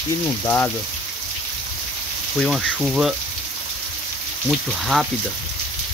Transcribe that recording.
Inundado. Foi uma chuva muito rápida.